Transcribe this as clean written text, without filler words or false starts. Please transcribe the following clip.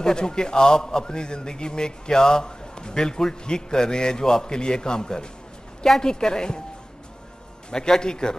पूछूं कि आप अपनी जिंदगी में क्या बिल्कुल ठीक कर रहे हैं जो आपके लिए काम कर रहे हैं? क्या ठीक कर रहे हैं? मैं क्या ठीक कर रहा हूँ?